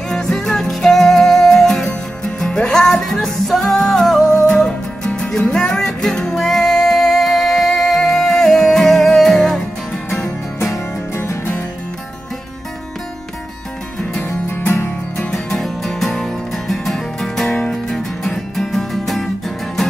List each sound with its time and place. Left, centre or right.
0.1 s music: centre
4.2 s music: left
4.5 s music: centre
10.6 s music: left
14.2 s music: left
15.1 s music: centre